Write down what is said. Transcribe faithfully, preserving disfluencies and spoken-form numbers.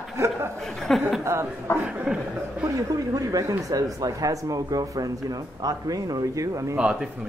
Um, who do you who do you, who do you reckon says like has more girlfriends? You know, Art Green or you? I mean, Oh, definitely.